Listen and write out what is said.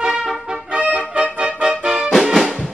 (no speech)